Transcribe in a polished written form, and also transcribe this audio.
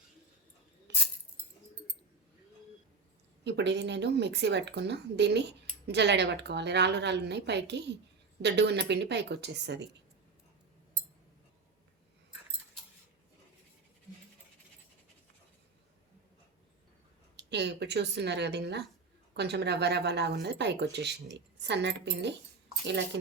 ఇప్పుడు ఇది నేను మిక్సీ పట్టుకున్న, దీన్ని జల్లెడ పట్టుకోవాలి. రాళ్ళు రాళ్ళు ఉన్నాయి, పైకి దొడ్డు ఉన్న పిండి పైకి వచ్చేస్తుంది. ఇప్పుడు చూస్తున్నారు కదా, దీనిలో కొంచెం రవ్వ రవ్వ లాగా ఉన్నది పైకి వచ్చేసింది. సన్నటి పిండి ఇలా.